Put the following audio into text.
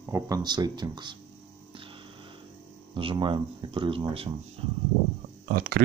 Open Settings. Нажимаем и произносим «Открыть».